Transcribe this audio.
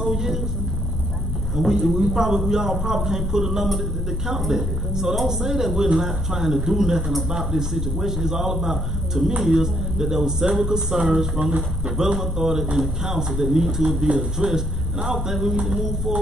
4 years? And we all probably can't put a number to count that. So don't say that we're not trying to do nothing about this situation. It's all about, to me, is that there were several concerns from the Development Authority and the council that need to be addressed. And I don't think we need to move forward.